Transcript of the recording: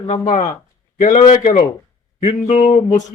ನಮ್ಮ ಕೆಲವೇ ಕೆಲವು ಹಿಂದೂ ಮುಸ್ಲಿಂ.